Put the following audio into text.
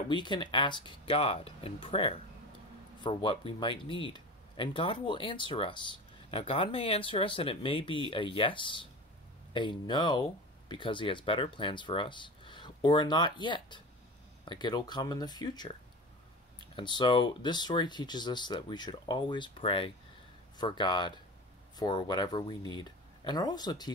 We can ask God in prayer for what we might need, and God will answer us. Now, God may answer us, and it may be a yes, a no, because he has better plans for us, or a not yet, like it'll come in the future. And so this story teaches us that we should always pray for God for whatever we need. And it also teaches